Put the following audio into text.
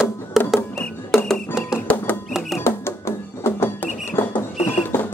(no speech)